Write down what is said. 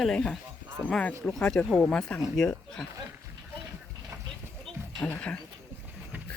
เลยค่ะส่วนมากลูกค้าจะโทรมาสั่งเยอะค่ะ เอาละค่ะ